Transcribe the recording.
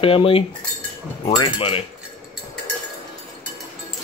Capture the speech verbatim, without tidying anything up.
Family, rent money.